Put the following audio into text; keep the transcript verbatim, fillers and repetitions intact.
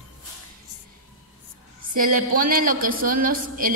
Se le pone lo que son los